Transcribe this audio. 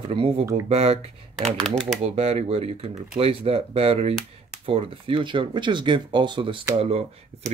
Removable back and removable battery where you can replace that battery for the future, which is give also the Stylo 3.